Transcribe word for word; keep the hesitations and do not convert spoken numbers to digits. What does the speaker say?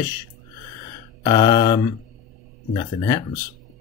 Um, nothing happens.